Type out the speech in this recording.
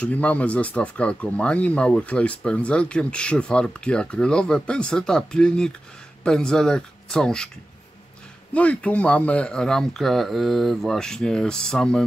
Czyli mamy zestaw kalkomanii, mały klej z pędzelkiem, trzy farbki akrylowe, penseta, pilnik, pędzelek, cążki. No i tu mamy ramkę właśnie z samym